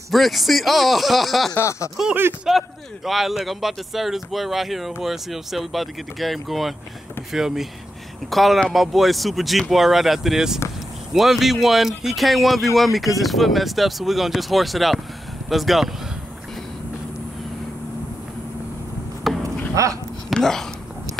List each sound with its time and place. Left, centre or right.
0.1 s speech: centre
1.6 s speech: left
2.5 s speech: centre
19.4 s a sound: right
20.3 s speech: centre